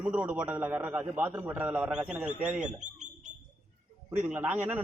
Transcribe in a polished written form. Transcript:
Road போட்டதில் வர்ற காசு, bathroom கட்டுறதுல வர்ற காசு எனக்கு அது தேவையே இல்லை. புரியுதுங்களா? நாங்கள் என்ன